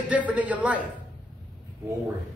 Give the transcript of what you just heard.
Different in your life. Glory.